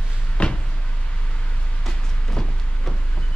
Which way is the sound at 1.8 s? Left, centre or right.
Centre.